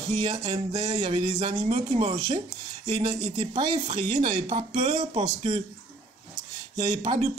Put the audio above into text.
Here and there, il y avait des animaux qui marchaient et ils n'étaient pas effrayés, n'avaient pas peur parce que il n'y avait pas de.